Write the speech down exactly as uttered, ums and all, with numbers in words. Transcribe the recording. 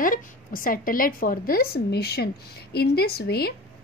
Satellite for this mission. In this way,